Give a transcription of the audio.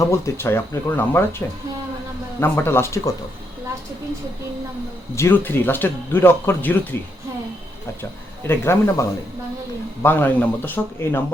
বলতে চাই, আপনার কোনো নাম্বার আছে? হ্যাঁ, আমার নাম্বার। নাম্বারটা লাস্টে কত? লাস্টে 303 নাম্বার। 03, লাস্টে দুইটা অক্ষর 03। হ্যাঁ। আচ্ছা, এটা গ্রামীণ না বাংলা? বাঙালি। বাংলা নাম্বার। দর্শক, এই নাম্বার।